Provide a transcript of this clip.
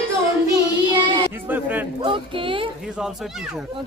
He's my friend. Okay. He's also a teacher.